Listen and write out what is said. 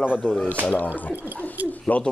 Lo que tú dices, loco. Luego tú.